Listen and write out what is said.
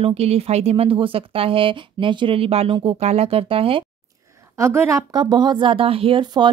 के लिए फ़ायदेमंद हो सकता है, नेचुरली बालों को काला करता है। अगर आपका बहुत ज़्यादा हेयर फॉल